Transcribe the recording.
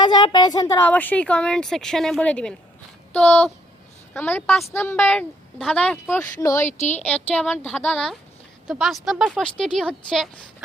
যারা পেরেছেন তারা অবশ্যই কমেন্ট সেকশনে বলে দিবেন। তো আমাদের 5 নম্বর ধাঁধার প্রশ্ন এটি আমার ধাঁধা না। তো 5 নম্বর প্রশ্নটি হচ্ছে,